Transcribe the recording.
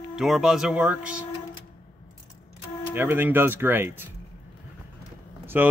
Door buzzer works. Everything does great. So